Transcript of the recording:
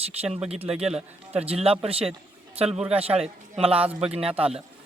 शिक्षण बघितलं गेलं तर जिल्हा परिषद चलबुर्गा शाळेत मला आज बघण्यात आलं.